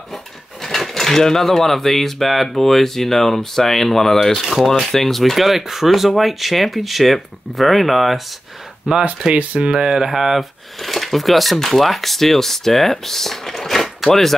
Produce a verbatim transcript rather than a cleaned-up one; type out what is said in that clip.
We got another one of these bad boys, you know what I'm saying, one of those corner things. We've got a Cruiserweight Championship, very nice. Nice piece in there to have. We've got some black steel steps. What is that?